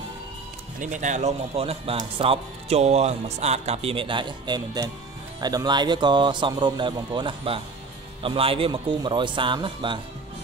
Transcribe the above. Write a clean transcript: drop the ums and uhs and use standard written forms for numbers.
នេះមេដែកអាឡងបងប្អូនណាបាទស្រោបជ័រមកស្អាតការពីមេដែកអេមែនតើហើយតម្លៃវាក៏សមរម្យដែរបងប្អូនណាបាទតម្លៃវាមួយគូ130ណាបាទ។